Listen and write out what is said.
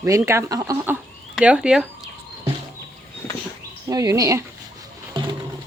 เวรกรรม เอา เอา เอา เดี๋ยว เดี๋ยว เอาอยู่นี่อะ